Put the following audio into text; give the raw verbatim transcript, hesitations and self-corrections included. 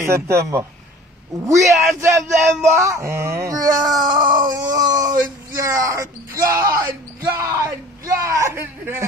September. We are September? Mm. Bro, oh, sir. God, God, God.